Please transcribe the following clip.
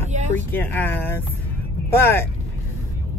Freaking eyes. But